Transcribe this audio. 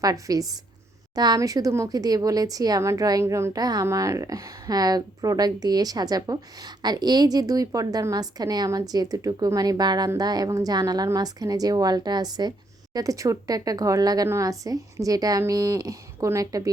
Per piece. তা আমি শুধু মুখে দিয়ে বলেছি আমার ড্রয়িং রুমটা আমার প্রোডাক্ট দিয়ে সাজাবো। আর এই যে দুই পর্দার মাঝখানে আমার যেতটুকু মানে বারান্দা এবং জানালার মাঝখানে যে ওয়ালটা আছে, তাতে ছোট্ট একটা ঘর লাগানো আছে, যেটা আমি কোনো একটা।